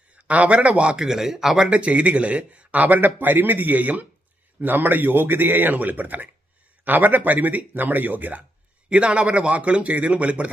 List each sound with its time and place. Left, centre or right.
0.2 s a man's voice: right
0.9 s speech: centre
1.5 s speech: right
4.6 s a man's voice: right
8.9 s speech: right